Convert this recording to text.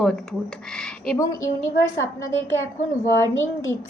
অদ্ভুত। এবং ইউনিভার্স আপনাদেরকে এখন ওয়ার্নিং দিচ্ছে।